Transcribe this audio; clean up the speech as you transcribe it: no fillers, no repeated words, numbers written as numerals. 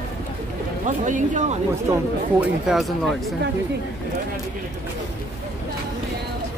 Almost on 14,000 likes, thank you.